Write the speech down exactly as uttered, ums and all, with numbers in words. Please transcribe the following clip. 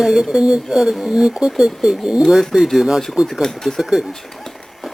Jeszcze nie stary niku, to jeszcze idzie, nie? No jeszcze idzie, no a się końcu kasy, to se kręci.